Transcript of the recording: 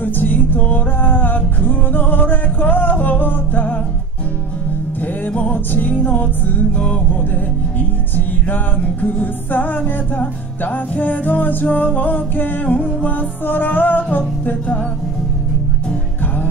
チトラックのレコーダー、手持ちの都合で一ランク下げた。だけど条件は揃ってた。